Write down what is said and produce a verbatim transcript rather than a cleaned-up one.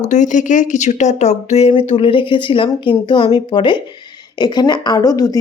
দই থেকে কিছুটা টক দই আমি তুলে রেখেছিলাম, কিন্তু আমি পরে এখানে আরও দু।